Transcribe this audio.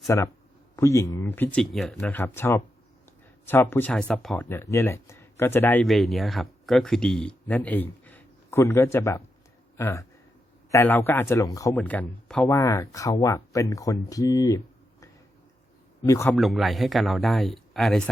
สำหรับผู้หญิงพิจิกเนี่ยนะครับชอบผู้ชาย support เนี่ยแหละ ก็จะได้ way เนี้ยครับ ก็คือดีนั่นเอง คุณก็จะแบบ แต่เราก็อาจจะหลงเขาเหมือนกัน เพราะว่าเขาอะเป็นคนที่ มีความหลงใหลให้กับเราได้อะไร